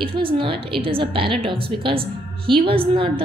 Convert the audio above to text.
It is a paradox because he was not the